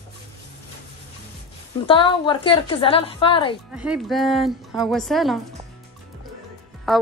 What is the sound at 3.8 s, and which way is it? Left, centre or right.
Speech, centre.